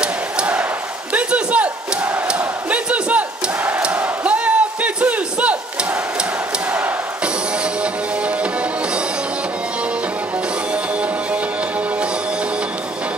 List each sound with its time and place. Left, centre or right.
0.0 s battle cry: centre
1.1 s a sound: centre
2.2 s crowd: centre